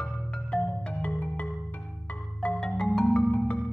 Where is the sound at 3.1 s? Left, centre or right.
Left.